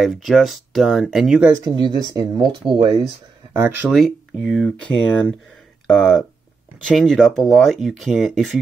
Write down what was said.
I've just done, and you guys can do this in multiple ways. Actually, you can change it up a lot. You can, if you